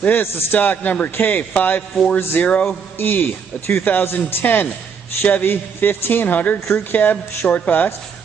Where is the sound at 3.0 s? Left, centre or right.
Left.